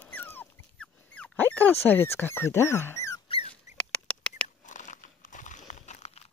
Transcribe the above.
Ай, красавец какой, да?